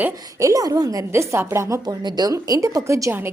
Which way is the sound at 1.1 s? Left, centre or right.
Right.